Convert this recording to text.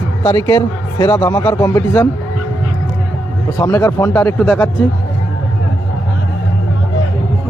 তারিখের সেরা ধামাকার কম্পিটিশান। তো সামনেকার ফোনটা আর একটু দেখাচ্ছি।